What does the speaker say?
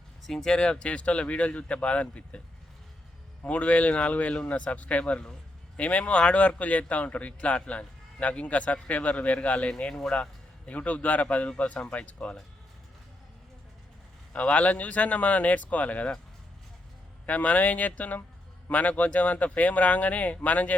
సిన్సియర్గా చేసేటోళ్ళ వీడియోలు చూస్తే బాధ అనిపిస్తుంది. 3000 4000 ఉన్న సబ్స్క్రైబర్లు ఏమేమో హార్డ్ వర్క్లు చేస్తూ ఉంటారు ఇట్లా అట్లా అని. నాకు ఇంకా సబ్స్క్రైబర్లు పెరగాలి, నేను కూడా యూట్యూబ్ ద్వారా 10 రూపాయలు సంపాదించుకోవాలి. వాళ్ళని చూసన్నా మనం నేర్చుకోవాలి కదా. కానీ మనం ఏం చేస్తున్నాం, మనకు కొంచెం అంత ఫేమ్ రాగానే మనం.